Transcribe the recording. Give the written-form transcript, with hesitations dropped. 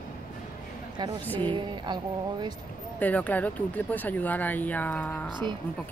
Claro, es que algo esto. Pero claro, tú le puedes ayudar ahí a un poquito.